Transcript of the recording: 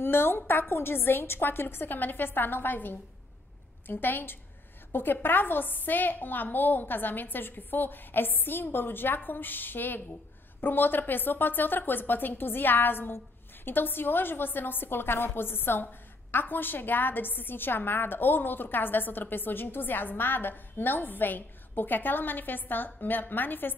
Não tá condizente com aquilo que você quer manifestar, não vai vir. Entende? Porque pra você, um amor, um casamento, seja o que for, é símbolo de aconchego. Pra uma outra pessoa pode ser outra coisa, pode ser entusiasmo. Então, se hoje você não se colocar numa posição aconchegada, de se sentir amada, ou no outro caso dessa outra pessoa, de entusiasmada, não vem. Porque aquela manifestação